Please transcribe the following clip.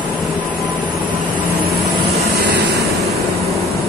(no speech)